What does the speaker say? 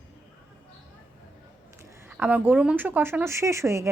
আমার গরুর মাংস কষানো শেষ হয়ে গেছে।